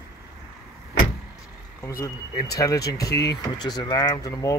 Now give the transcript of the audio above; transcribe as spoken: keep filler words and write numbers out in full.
Comes with an intelligent key, which is alarmed and